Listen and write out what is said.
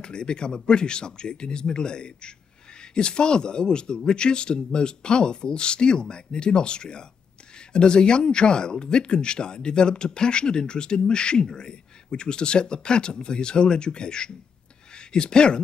Become a British subject in his middle age. His father was the richest and most powerful steel magnate in Austria, and as a young child, Wittgenstein developed a passionate interest in machinery, which was to set the pattern for his whole education. His parents